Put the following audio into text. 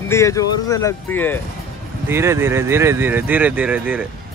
है, जोर से लगती है। धीरे धीरे धीरे धीरे धीरे धीरे धीरे।